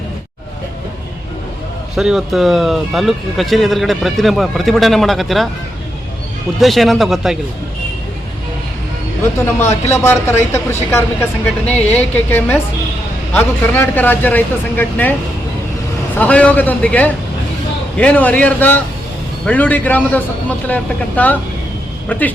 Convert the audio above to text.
Sir, ಇವತ್ತು ತಾಲೂಕು ಕಚೇರಿ ಎದುರುಗಡೆ ಪ್ರತಿಭಟನೆ ಮಾಡಕತ್ತೀರಾ, ಉದ್ದೇಶ ಏನಂತ ಗೊತ್ತಾಗಿಲ್ಲ. ಇವತ್ತು ನಮ್ಮ ಅಖಿಲ ಭಾರತ ರೈತ ಕೃಷಿ ಕಾರ್ಮಿಕ ಸಂಘಟನೆ AKKMS ಹಾಗೂ ಕರ್ನಾಟಕ ರಾಜ್ಯ ರೈತ ಸಂಘಟನೆ ಸಹಯೋಗದೊಂದಿಗೆ ಏನು ಹರಿಹರದ ಬೆಳ್ಳೂಡಿ ಗ್ರಾಮದ ಸುತ್ತಮುತ್ತಲ ಇರ್ತಕ್ಕಂಥ ಪ್ರತಿಷ್ಠ.